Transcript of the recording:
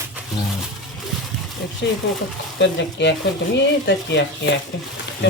FC ผู้ก็เพิ่นจะแจกเพิ่นก็มีแต่แจกแจกจ